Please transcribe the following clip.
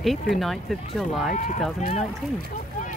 8th through 9th of July, 2019.